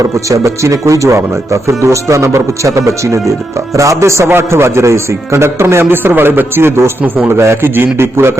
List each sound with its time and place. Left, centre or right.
0.0 s a man's voice: right
7.0 s speech: right
7.3 s a man's voice: right